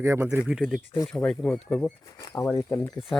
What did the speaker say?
আমাদের ভিডিও দেখতেছেন সবাইকে অনুরোধ করবো আমার এই চ্যানেলকে।